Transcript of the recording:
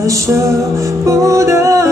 舍不得。